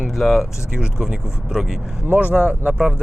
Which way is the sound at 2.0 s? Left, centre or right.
Right.